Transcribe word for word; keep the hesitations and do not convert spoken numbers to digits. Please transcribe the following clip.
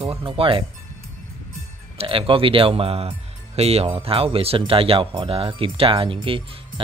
Nó quá đẹp. Em có video mà khi họ tháo vệ sinh tra dầu, họ đã kiểm tra những cái.